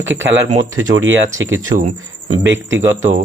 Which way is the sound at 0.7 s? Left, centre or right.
Right.